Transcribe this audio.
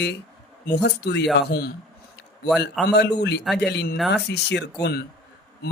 முகஸ்துதியாகும். வல் அமலு லி அஜலின் நாசி ஷிர்குன்.